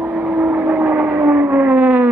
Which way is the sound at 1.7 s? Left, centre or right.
Right.